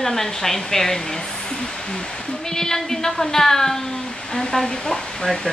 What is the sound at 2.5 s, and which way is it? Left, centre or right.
A woman's voice, centre.